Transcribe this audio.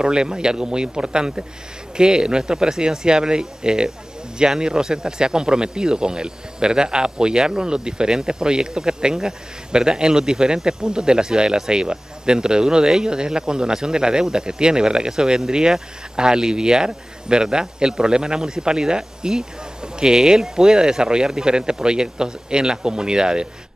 Problema y algo muy importante que nuestro presidenciable Yani Rosenthal se ha comprometido con él, ¿verdad?, a apoyarlo en los diferentes proyectos que tenga, ¿verdad?, en los diferentes puntos de la ciudad de La Ceiba. Dentro de uno de ellos es la condonación de la deuda que tiene, ¿verdad?, que eso vendría a aliviar, ¿verdad?, el problema en la municipalidad y que él pueda desarrollar diferentes proyectos en las comunidades.